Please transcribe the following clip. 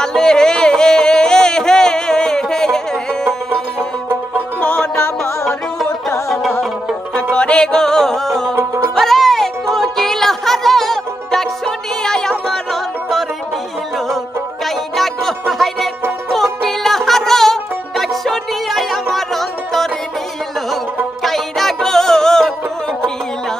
মন আমার উতলা করে গো। ওরে কোকিলা ডাক শুনিয়া আমার অন্তর নিল কাইরা গো, হায়রে কোকিলা ডাক শুনিয়া আমার অন্তর নিল কাইরা গো কোকিলা।